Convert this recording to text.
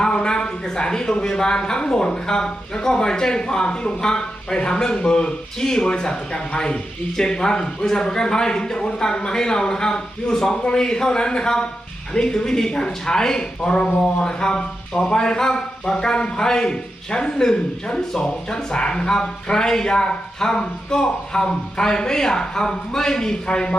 เรานำเอกสารที่โรงพยาบาลทั้งหมดนะครับ แล้วก็ไปแจ้งความที่โรงพักไปทำเรื่องเบิกที่บริษัทประกันภัยอีก 7 วัน บริษัทประกันภัยถึงจะโอนตังมาให้เรานะครับมีอยู่2กรณีเท่านั้นนะครับ อันนี้คือวิธีการใช้พรบนะครับ ต่อไปนะครับ ประกันภัยชั้น 1 ชั้น 2 ชั้น 3 นะครับ ใครอยากทำก็ทำใครไม่อยากทำไม่มีใคร